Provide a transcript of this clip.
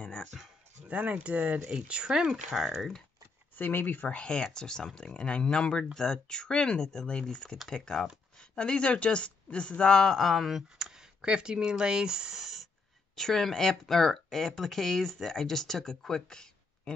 In it. Then I did a trim card, say maybe for hats or something, and I numbered the trim that the ladies could pick up. Now these are just, this is all CraftyMe lace trim appliques that I just took a quick, you